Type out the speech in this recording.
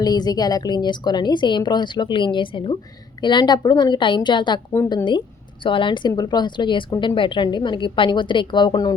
ఈజీగా ఎలా క్లీన్ చేసుకోవాలని సేమ్ ప్రాసెస్లో క్లీన్ చేశాను. ఇలాంటప్పుడు మనకి టైం చాలా తక్కువ ఉంటుంది. సో అలాంటి సింపుల్ ప్రాసెస్లో చేసుకుంటే బెటర్ అండి, మనకి పని ఒత్తిడి ఎక్కువ అవ్వకుండా.